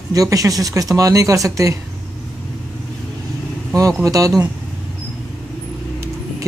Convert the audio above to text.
जो पेशेंट्स इसको इस्तेमाल नहीं कर सकते वो आपको बता दूं।